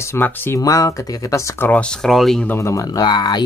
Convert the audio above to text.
Maksimal ketika kita scrolling teman-teman. Wah,